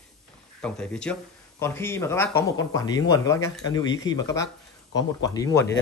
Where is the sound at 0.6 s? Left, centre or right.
Centre.